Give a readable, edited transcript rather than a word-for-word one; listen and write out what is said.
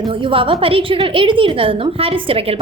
യുവാവ് പരീക്ഷകൾ എഴുതിയിരുന്നതെന്നും ഹാരിസ് ചിറക്കൽ.